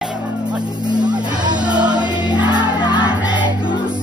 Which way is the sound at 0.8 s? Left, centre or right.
Right.